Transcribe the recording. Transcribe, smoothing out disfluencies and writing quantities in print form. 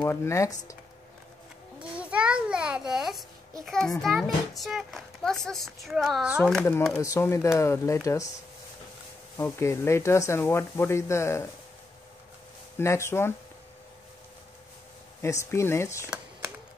What next? These are lettuce because that makes your muscles strong. Show me the lettuce. Okay, lettuce, and what is the next one? A spinach.